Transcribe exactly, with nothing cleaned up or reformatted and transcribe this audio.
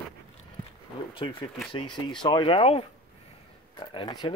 Little two fifty c c side valve, and it's in.